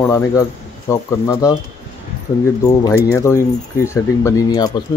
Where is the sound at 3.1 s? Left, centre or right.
Centre.